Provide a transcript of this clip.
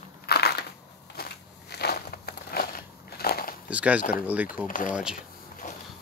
This guy's got a really cool garage.